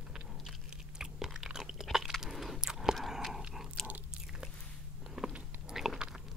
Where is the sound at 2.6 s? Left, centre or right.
Centre.